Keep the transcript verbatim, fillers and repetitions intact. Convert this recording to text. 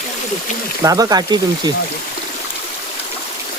बाबा, काठी तुमची.